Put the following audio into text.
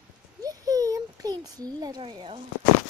Yay, I'm playing Slither.io.